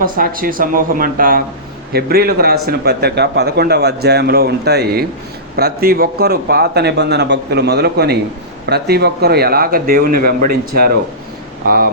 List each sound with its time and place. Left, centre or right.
0.0 s a man's voice: right